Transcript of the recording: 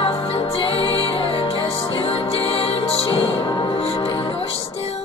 And date her. Guess you didn't cheat, but you're still.